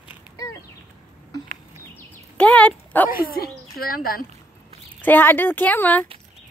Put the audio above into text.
Go ahead. Oh. She's like, I'm done. Say hi to the camera.